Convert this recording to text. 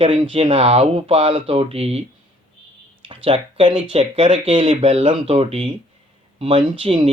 సంస్కరించిన ఆవు పాలతోటి, చక్కని చక్కెరకేళి బెల్లంతో, మంచి.